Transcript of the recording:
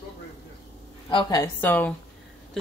Okay, so the